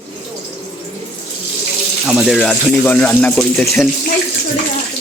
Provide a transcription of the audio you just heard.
আমাদের রাঁধুনিগণ রান্না করিতেছেন।